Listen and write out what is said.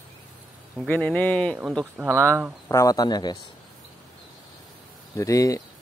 Mungkin ini untuk salah perawatannya guys. Jadi